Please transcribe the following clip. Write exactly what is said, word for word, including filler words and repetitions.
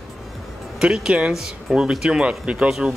Three cans will be too much because we'll